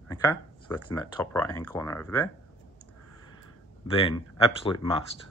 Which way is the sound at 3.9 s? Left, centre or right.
Centre.